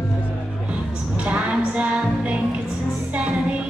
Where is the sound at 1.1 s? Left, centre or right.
Centre.